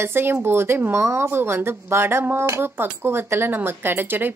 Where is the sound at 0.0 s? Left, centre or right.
Right.